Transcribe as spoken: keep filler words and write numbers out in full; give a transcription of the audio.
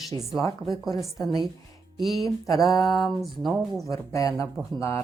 Злак використаний. І та-дам! Знову вербена Богнар.